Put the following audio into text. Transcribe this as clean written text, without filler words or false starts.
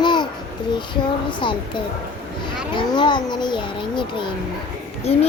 തൃശ്ശൂർ സ്ഥലത്ത് ഞങ്ങളങ്ങനെ ഇറങ്ങി ട്രെയിനിൽ. ഇനി.